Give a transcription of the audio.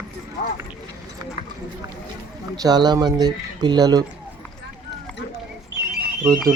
చాలామంది పిల్లలు, వృద్ధులు.